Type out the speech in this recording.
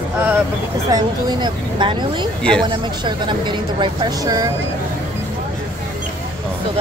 But because I'm doing it manually, I want to make sure that I'm getting the right pressure. So